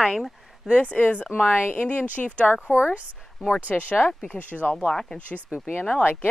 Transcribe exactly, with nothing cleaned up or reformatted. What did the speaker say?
This is my Indian Chief Dark Horse, Morticia, because she's all black and she's spoopy and I like it.